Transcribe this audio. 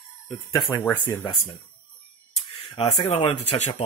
It's definitely worth the investment. Second, I wanted to touch up